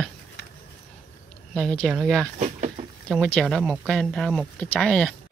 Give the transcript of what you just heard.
Đây cái chèo nó ra. Trong cái chèo đó một cái trái nha.